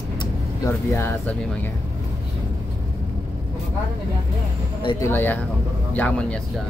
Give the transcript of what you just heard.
Luar biasa memang ya. Nah, itulah ya, zamannya sudah.